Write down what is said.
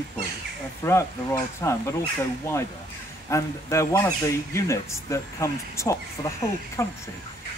People throughout the Royal Town, but also wider. And they're one of the units that comes top for the whole country.